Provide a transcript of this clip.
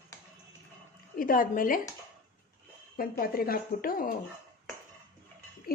ಇದಾದಮೇಲೆ ಒಂದು ಪಾತ್ರೆಗೆ ಹಾಕ್ಬಿಟ್ಟು.